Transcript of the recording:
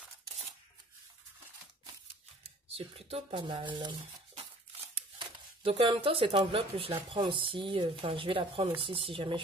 C'est plutôt pas mal. Donc en même temps, cette enveloppe, je la prends aussi. Enfin, je vais la prendre aussi si jamais je